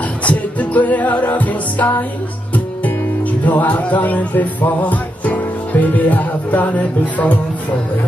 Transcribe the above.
Take the gray out of your skies. You know I've done it before. Baby, I've done it before for you.